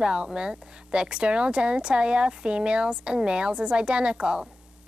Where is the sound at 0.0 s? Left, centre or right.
Right.